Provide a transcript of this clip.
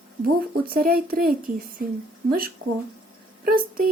Був у царя й третій син Мишко, простий.